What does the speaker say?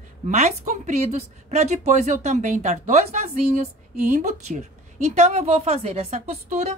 mais compridos, para depois eu também dar dois nozinhos e embutir. Então, eu vou fazer essa costura.